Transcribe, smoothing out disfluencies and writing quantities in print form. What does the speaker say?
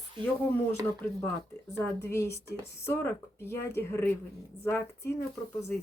Його можна придбати за 245 гривень за акційною пропозицією.